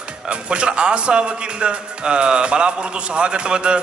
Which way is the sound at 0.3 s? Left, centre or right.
Right.